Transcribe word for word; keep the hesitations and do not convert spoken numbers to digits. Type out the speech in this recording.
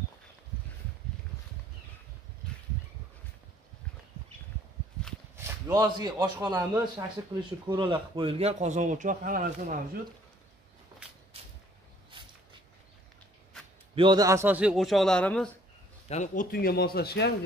Yozgi oshxonamiz shashlik qilish uchun ko'ralar qilib qo'yilgan, qozon o'choq hamma narsa mavjud. Bu yoqda asosiy o'choqlarimiz, ya'ni o'tinga moslashgan.